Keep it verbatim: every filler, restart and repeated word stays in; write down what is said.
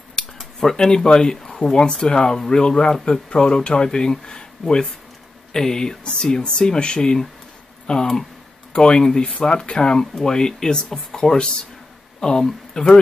For anybody who wants to have real rapid prototyping with a C N C machine, um, going the FlatCAM way is of course um, a very